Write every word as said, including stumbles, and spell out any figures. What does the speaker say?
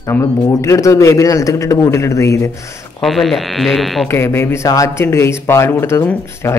നമ്മൾ ബോട്ടിലെടുത്തത് ബേബിനെ നിലത്ത് ഇട്ടിട്ട് ബോട്ടിലെടുത്ത് ചെയ്ത് കുഴപ്പമില്ല എന്തായാലും. Okay, baby സാറ്റുണ്ട് guys. പാല് കൊടുത്തതും.